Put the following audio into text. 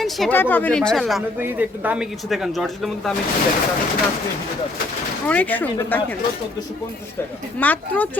সেটাই পাবেন ইনশাআল্লাহ। সামনে তো ঈদ, একটু দামি কিছু দেখেন, জর্জেটের মধ্যে দামি কিছু দেখেন, তাদের জন্য আজকে এই ভিডিওটা আছে। অনেক সুন্দর দেখেন। মাত্র 1450 টাকা। মাত্র।